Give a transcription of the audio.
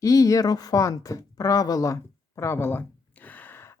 Ієрофант. Правила. Правила.